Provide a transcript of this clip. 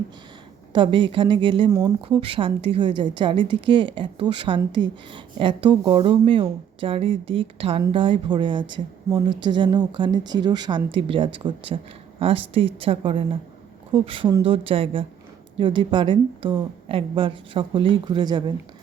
তবে এখানে গেলে মন খুব শান্তি হয়ে যায়। চারিদিকে এত শান্তি, এত গরমেও চারিদিক ঠান্ডায় ভরে আছে, মনে হচ্ছে যেন ওখানে চির শান্তি বিরাজ করছে। আসতে ইচ্ছা করে না। খুব সুন্দর জায়গা, যদি পারেন তো একবার সকলেই ঘুরে যাবেন।